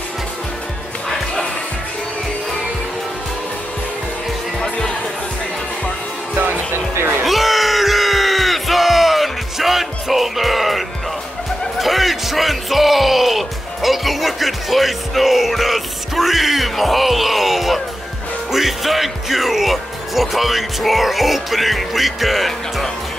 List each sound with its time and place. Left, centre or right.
1.0 s music: centre
4.6 s music: left
6.3 s music: right
7.2 s crowd: centre
11.8 s music: centre
18.5 s speech: centre